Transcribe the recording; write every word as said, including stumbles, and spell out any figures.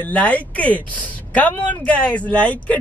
Like, come on guys, like.